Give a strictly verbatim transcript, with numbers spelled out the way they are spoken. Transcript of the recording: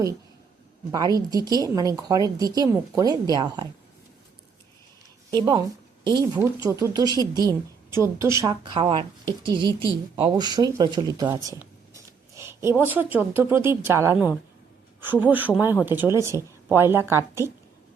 বাড়ির দিকে, মানে ঘরের দিকে মুখ করে দেওয়া হয়। এবং এই ভূত চতুর্দশীর দিন চোদ্দ শাক খাওয়ার একটি রীতি অবশ্যই প্রচলিত আছে। এবছর চোদ্দ প্রদীপ জ্বালানোর শুভ সময় হতে চলেছে পয়লা কার্তিক।